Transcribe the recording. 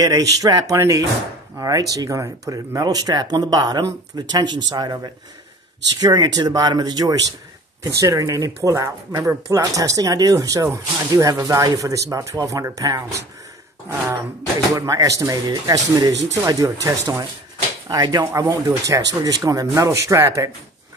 Get a strap underneath. All right, so you're going to put a metal strap on the bottom for the tension side of it, securing it to the bottom of the joist, considering any pull-out. Remember pull-out testing I do? So I do have a value for this, about 1,200 pounds is what my estimate is until I do a test on it. I won't do a test. We're just going to metal strap it.